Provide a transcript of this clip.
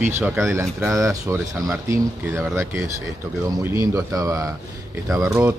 Piso acá de la entrada sobre San Martín, que la verdad que esto quedó muy lindo, estaba roto.